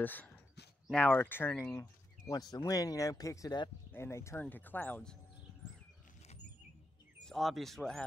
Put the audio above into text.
Now are turning, once the wind, you know, picks it up and they turn to clouds. It's obvious what happened.